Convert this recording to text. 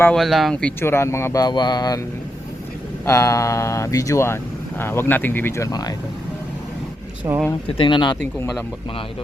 Bawal lang picturean, mga bawal videoan. Wag nating bibidyoan, mga idol. So, titingnan natin kung malambot, mga idol.